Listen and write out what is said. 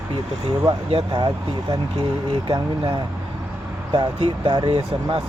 Tatheva yathā tidaṇḍe ekaṃ vinā taditare